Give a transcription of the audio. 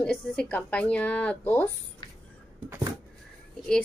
Este es de campaña 2.